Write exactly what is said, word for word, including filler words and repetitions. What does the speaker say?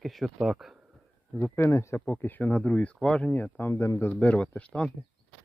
Поки що так. Зупинимося поки що на другій скважині, а там будемо дозбирувати штанги.